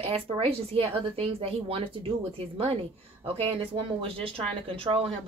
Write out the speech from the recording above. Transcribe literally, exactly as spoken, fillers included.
Aspirations. He had other things that he wanted to do with his money. Okay, and this woman was just trying to control him.